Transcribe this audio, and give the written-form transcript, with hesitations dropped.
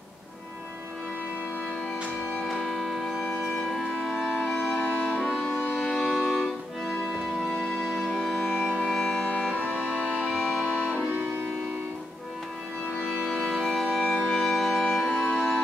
(no speech)